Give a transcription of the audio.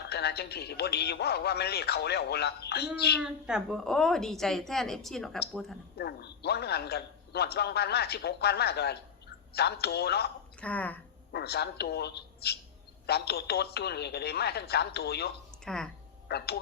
ษณะจังที่สิบ่ดีอยู่บ่ว่ามันเลขเขาแล้วพุ่นละ ค่ะปู่ โอ้ ดีใจแทนเอฟซีเนาะค่ะปู่ท่าน วังหนึ่งหันกันงวดวังผ่านมา 16 ผ่านมาก็สามตัวเนาะ ค่ะ สามตัว สามตัวโต๊ดอยู่นี่ก็ได้มาทั้งสามตัวอยู่ ค่ะ กับผู้